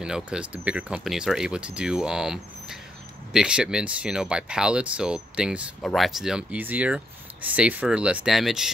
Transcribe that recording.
Because the bigger companies are able to do big shipments, by pallets, so things arrive to them easier, safer, less damage.